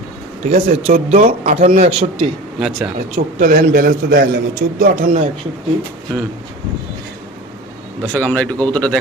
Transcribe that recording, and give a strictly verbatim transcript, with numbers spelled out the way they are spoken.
ঠিক আছে, চোদ্দো আটান্ন একষট্টি। আচ্ছা। আর চোখটা দেখেন, ব্যালেন্স তো দেখালাম, চোদ্দো আটান্ন একষট্টি। হুম, দর্শক আমরা একটু কবুতরটা।